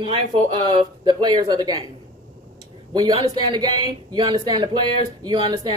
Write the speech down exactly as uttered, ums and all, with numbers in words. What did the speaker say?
Mindful of the players of the game. When you understand the game, you understand the players, you understand.